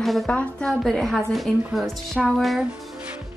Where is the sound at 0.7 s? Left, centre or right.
Centre.